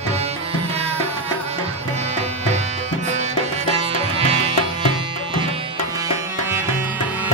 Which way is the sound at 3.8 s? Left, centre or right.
Centre.